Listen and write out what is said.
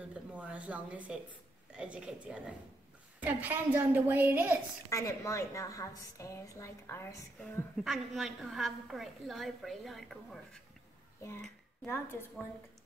Little bit more as long as it's educating together. Depends on the way it is. And it might not have stairs like our school. And it might not have a great library like ours. Yeah. Not just one.